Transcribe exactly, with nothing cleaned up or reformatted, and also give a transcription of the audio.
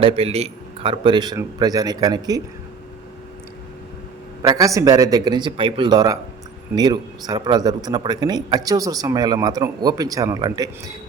Tadepalli corporation ప్రజానీకానికి ప్రకాశం barrage దగ్గర నుంచి పైపుల ద్వారా నీరు సరఫరా జరుగుతున్నప్పటికీ, అత్యవసర సమయాల్లో మాత్రం ఓపెన్ ఛానల్ అంటే.